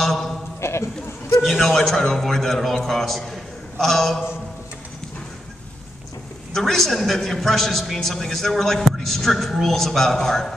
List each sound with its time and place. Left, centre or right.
0.0 s a sound: centre
0.6 s clip-clop: left
1.6 s a man's voice: centre
6.5 s a man's voice: centre